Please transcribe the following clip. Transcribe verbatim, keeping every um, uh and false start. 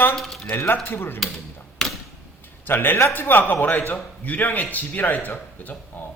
Relative를 주면 됩니다. 자, relative가 아까 뭐라 했죠? 유령의 집이라 했죠. 그죠? 어.